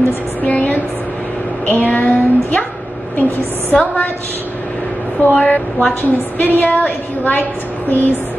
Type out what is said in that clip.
This experience. And yeah, thank you so much for watching this video. If you liked, please